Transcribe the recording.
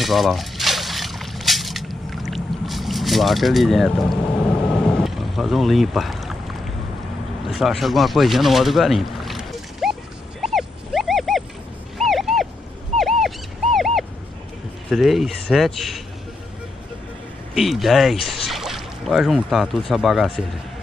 Olha lá. Lacre ali dentro, ó. Vamos fazer um limpa. Ver se eu acho alguma coisinha no modo garimpo. 3, 7 e 10. Vai juntar tudo essa bagaceira.